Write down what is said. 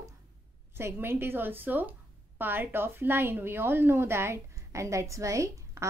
Segment is also part of line, we all know that, and that's why